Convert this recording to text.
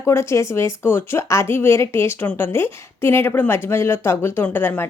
కూడా చేసి వేసుకోవచ్చు, అది వేరే టేస్ట్ ఉంటుంది. తినేటప్పుడు మధ్య మధ్యలో తగులుతూ ఉంటుంది అనమాట.